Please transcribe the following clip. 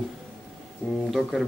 Docker.